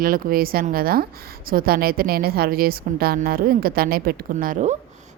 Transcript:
పిల్లలకు వేశాను కదా, సో తనైతే నేనే సర్వ్ చేసుకుంటా అన్నారు. ఇంకా తనే పెట్టుకున్నారు.